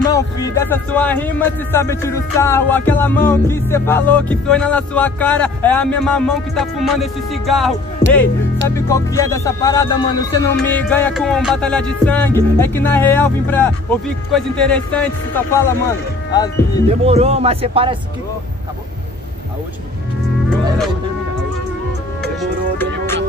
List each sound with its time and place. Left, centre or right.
0.1 s speech: centre
17.0 s speech: centre
20.4 s music: centre
22.4 s music: centre